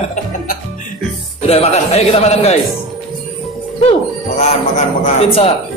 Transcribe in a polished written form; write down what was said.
Udah makan, ayo kita makan guys. Makan, makan, makan. Pizza.